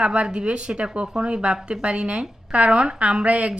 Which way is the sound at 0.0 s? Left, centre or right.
Right.